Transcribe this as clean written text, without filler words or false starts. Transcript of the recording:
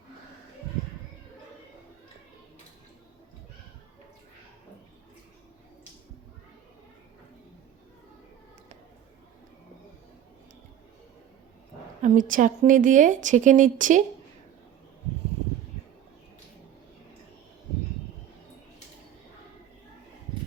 আমি ছাঁকনি দিয়ে ছেঁকে নিচ্ছি।